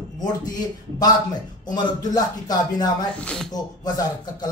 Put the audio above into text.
Vote दिए। बाद में उमर अब्दुल्ला की काबीना में उनको वजारत का।